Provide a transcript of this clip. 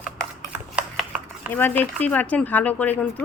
এবার দেখতেই পাচ্ছেন ভালো করে কিন্তু।